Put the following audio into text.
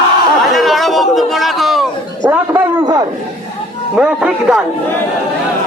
আরো বক্তব্য রাখো। Walk by user, মৌখিক দান।